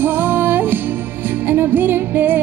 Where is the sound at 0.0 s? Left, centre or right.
Right.